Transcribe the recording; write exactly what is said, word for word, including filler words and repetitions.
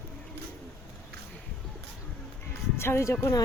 ছাদে যখন।